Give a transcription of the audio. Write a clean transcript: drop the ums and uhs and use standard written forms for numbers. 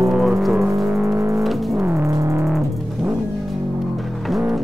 Garoto.